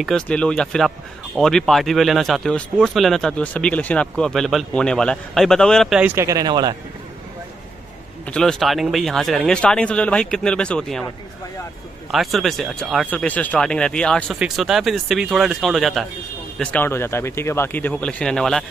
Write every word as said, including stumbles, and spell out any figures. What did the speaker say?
Sneakers ले लो या फिर आप और भी पार्टी वेयर लेना चाहते हो, स्पोर्ट्स में लेना चाहते हो, सभी कलेक्शन आपको अवेलेबल होने वाला है। भाई बताओ यार प्राइस क्या क्या रहने वाला है। तो चलो स्टार्टिंग भाई यहाँ से करेंगे। स्टार्टिंग सबसे पहले भाई कितने रुपए से होती है यहाँ पर? आठ सौ रुपये से। अच्छा, आठ सौ रुपये से स्टार्टिंग रहती है। आठ सौ फिक्स होता है, फिर इससे भी थोड़ा डिस्काउंट हो जाता है, डिस्काउंट हो जाता है भाई, ठीक है। बाकी देखो कलेक्शन रहने वाला है।